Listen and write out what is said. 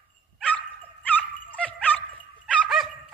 (no speech)